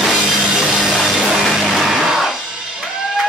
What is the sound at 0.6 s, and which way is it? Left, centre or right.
Music, centre.